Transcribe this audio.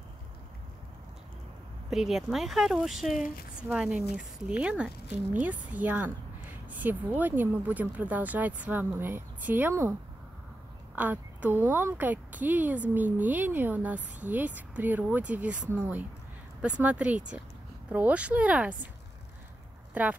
Привет, мои хорошие! С вами мисс Лена и мисс Яна. Сегодня мы будем продолжать с вами тему о том, какие изменения у нас есть в природе весной. Посмотрите, в прошлый раз травка